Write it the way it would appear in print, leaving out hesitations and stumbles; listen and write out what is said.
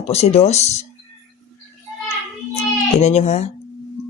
Po si Dos. Tingnan nyo ha.